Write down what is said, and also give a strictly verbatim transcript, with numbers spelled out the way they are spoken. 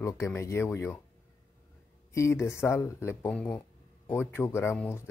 Lo que me llevo yo. Y de sal le pongo ocho gramos.